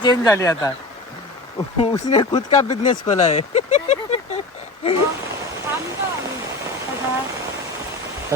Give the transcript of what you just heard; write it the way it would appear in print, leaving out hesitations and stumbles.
Change झाली आता. उसने खुद का बिझनेस खोला है. थांबतो आम्ही.